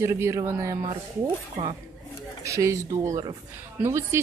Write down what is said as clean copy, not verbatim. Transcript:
Консервированная морковка 6 долларов. Ну вот здесь.